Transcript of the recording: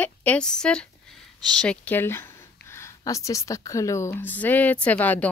10 שקל. אז תסתכלו, זה צבע אדום.